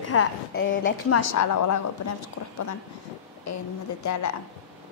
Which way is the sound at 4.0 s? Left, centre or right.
Left.